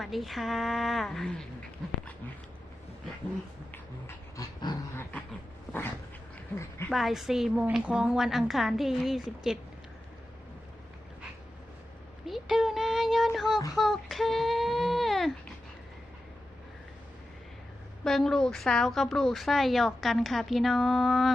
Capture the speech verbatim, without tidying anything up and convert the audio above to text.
วัสดีค่ะ บ่ายสี่โมงของวันอังคารที่ ยี่สิบเจ็ด มิถุนายน หกหก ค่ะ เบิ่งลูกสาวกับลูกชายหยอกกันค่ะพี่น้อง